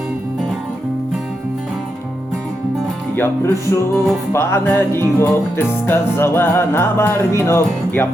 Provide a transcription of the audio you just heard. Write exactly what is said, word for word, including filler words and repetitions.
Я прийшов в понеділок, ти сказала на барвінок. Я.